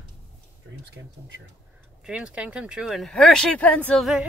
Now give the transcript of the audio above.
Dreams can come true. Dreams can come true in Hershey, Pennsylvania.